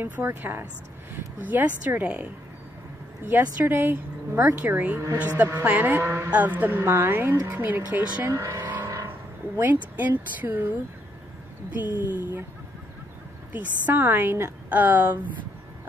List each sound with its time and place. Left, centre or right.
0.0 s speech: right
3.3 s speech: right
8.5 s vehicle: right
9.6 s speech: right
13.5 s speech: right